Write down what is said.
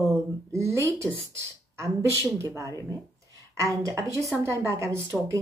latest ambition के बारे में। एंड अभी just some time back I was talking.